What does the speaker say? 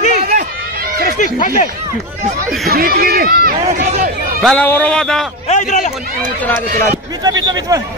पहला और था। बीच में, बीच में, बीच में।